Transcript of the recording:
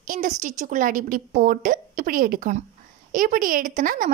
இந்த ஸ்டிச்சுக்குள்ளாடி இப்படி போட்டு இப்படி எடுக்கணும். இப்படி எடுத்துனா நம்ம